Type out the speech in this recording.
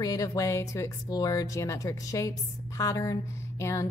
Creative way to explore geometric shapes, pattern, and